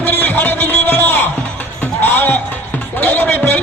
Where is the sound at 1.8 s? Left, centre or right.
Left.